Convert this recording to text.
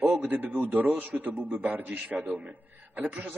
O, gdyby był dorosły, to byłby bardziej świadomy. Ale proszę